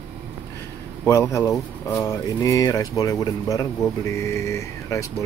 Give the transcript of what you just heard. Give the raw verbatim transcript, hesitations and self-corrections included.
Well, hello. Uh, ini rice bowl Wooden Bar. Gue beli rice bowl.